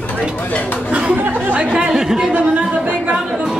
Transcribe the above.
Okay, let's give them another big round of applause.